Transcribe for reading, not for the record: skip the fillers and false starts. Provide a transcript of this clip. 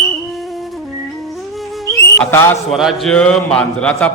आता स्वराज्य मांजराचा.